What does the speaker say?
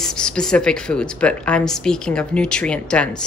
Specific foods, but I'm speaking of nutrient dense.